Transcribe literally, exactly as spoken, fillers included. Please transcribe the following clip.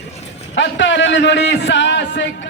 आत्ता आलेली जोडी सहा सेकंद.